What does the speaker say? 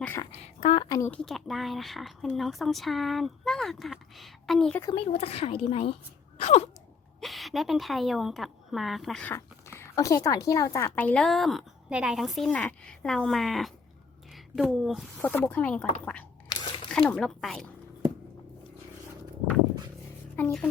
นะคะ ก็อันนี้ที่แกะได้นะคะ เป็นน้องซองชานน่ารักอะ่ะ อันนี้ก็คือไม่รู้จะขายดีไหม ได้เป็นแทยงกับมาร์กนะคะ โอเคก่อนที่เราจะไปเริ่มใดๆทั้งสิ้นนะ เรามา ดู photobook ข้างในกันก่อนดีกว่า ขนมหลบไป อันนี้เป็น